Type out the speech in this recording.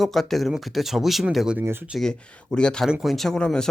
똑같아 그러면 그때 접으시면 되거든요. 솔직히 우리가 다른 코인 채굴하면서.